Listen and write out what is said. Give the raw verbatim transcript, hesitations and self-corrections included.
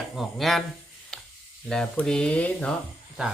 ออกงาน และผู้ดีเนาะ.